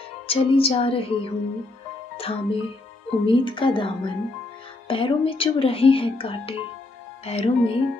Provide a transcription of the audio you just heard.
चली जा रही हूँ थामे उम्मीद का दामन, पैरों में चुभ रहे हैं कांटे, पैरों में।